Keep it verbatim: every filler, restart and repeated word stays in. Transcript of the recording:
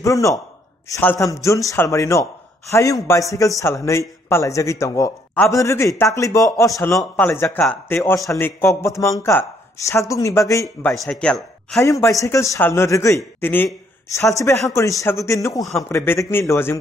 Brumno saltham June salmarino hayung bicycle sal hinui palaijagui tongo. Abono rwgui taklibo o salno palaijakha tei o salni kokbothoma wngkha sakdukni bagui bicycle. Hayung bicycle salno rwgui tini salsibai hangkorni sakdukni nukhung hamkrai bedekni luwajing.